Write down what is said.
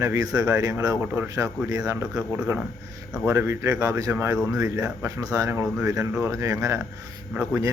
Fees കാര്യങ്ങൾ, autorickshaw കൂലി ഏതാണ്ടൊക്കെ കൊടുക്കണം. അതുപോലെ വീട്ടിലേക്ക് ആവശ്യമായതൊന്നുമില്ല, ഭക്ഷണ സാധനങ്ങളൊന്നുമില്ല. എന്നോട് പറഞ്ഞു, എങ്ങനെ നമ്മുടെ കുഞ്ഞിനെ.